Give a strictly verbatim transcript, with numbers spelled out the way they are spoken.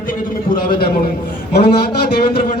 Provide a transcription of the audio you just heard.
की तुम्ही पुरावे द्या म्हणून. म्हणून आता देवेंद्र.